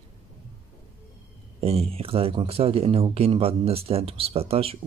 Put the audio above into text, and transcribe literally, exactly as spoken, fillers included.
يعني يقدر يكون أكثر، لأنه كاين بعض الناس اللي عندهم سبعطاش.